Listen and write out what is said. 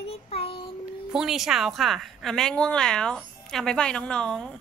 พรุ่งนี้เช้าค่ะ อ่ะแม่ง่วงแล้ว อ่ะบ๊ายบายน้องๆ